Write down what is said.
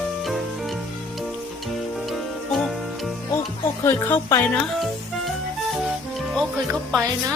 โอ้ โอ้ โอ้เคยเข้าไปนะ โอ้เคยเข้าไปนะ